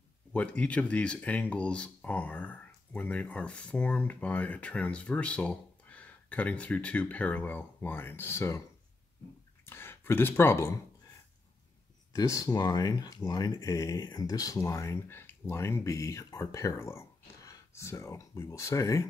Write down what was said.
What each of these angles are when they are formed by a transversal cutting through two parallel lines. So for this problem, this line, line A, and this line, line B, are parallel. So we will say